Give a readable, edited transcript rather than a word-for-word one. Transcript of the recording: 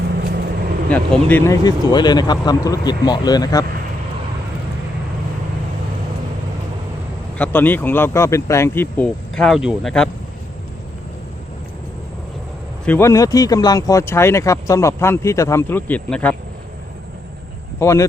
เนี่ยถมดินให้ที่สวยเลยนะครับทำธุรกิจเหมาะเลยนะครับ ครับตอนนี้ของเราก็เป็นแปลงที่ปลูกข้าวอยู่นะครับ ถือว่าเนื้อที่กำลังพอใช้นะครับสำหรับท่านที่จะทำธุรกิจนะครับ เพราะว่าเนื้อ